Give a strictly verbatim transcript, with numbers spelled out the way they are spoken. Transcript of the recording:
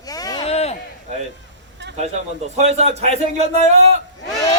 예. 아이, 다시 한 번 더. 서울 사람 잘생겼나요? 예.